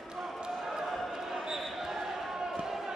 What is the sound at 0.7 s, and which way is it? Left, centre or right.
Basketball bounce, centre.